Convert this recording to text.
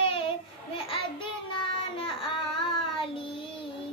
में अदनान आली।